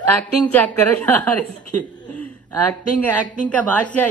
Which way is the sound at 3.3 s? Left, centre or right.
Centre.